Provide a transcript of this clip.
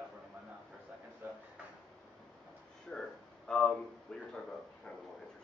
Running my mouth for a second, so. Sure. Well, you were talking about kind of the more interesting.